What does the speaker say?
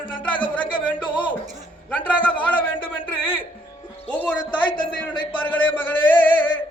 நன்றாக உறங்க வேண்டும், நன்றாக வாழ வேண்டும் என்று ஒவ்வொரு தாய் தந்தையும் நினைப்பார்களே மகளே.